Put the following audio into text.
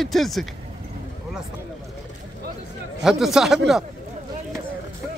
تهزك هذا صاحبنا.